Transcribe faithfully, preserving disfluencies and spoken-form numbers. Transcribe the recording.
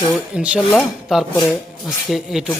তো ইনশাল্লাহ তারপরে আজকে এইটুকু।